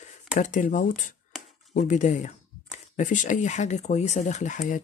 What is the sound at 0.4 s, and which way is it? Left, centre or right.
Speech, left.